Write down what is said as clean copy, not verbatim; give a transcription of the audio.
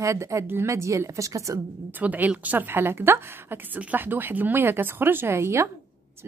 هاد الماء ديال فاش كتوضعي القشر بحال هكذا كتلاحظوا واحد المية كتخرج، ها هي.